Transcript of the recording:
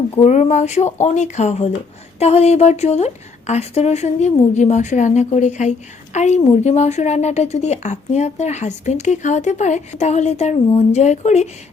গরুর মাংস অনেক খাওয়া হলো, তাহলে এবার চলুন আস্ত রসুন দিয়ে মুরগির মাংস রান্না করে খাই। আর এই মুরগির মাংস রান্নাটা যদি আপনি আপনার হাজব্যান্ডকে খাওয়াতে পারেন, তাহলে তার মন জয় করে।